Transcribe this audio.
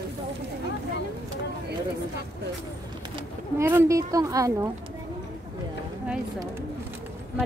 Meron ditong ano. Guys, oh.